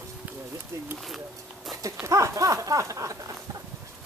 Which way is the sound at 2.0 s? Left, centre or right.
Right.